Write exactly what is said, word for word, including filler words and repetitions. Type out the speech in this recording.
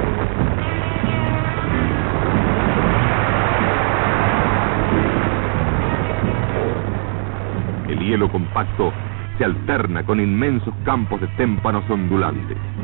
El hielo compacto se alterna con inmensos campos de témpanos ondulantes.